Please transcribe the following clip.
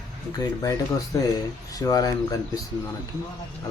ఇంకా ఇటు బయటకు వస్తే శివాలయం కనిపిస్తుంది మనకి.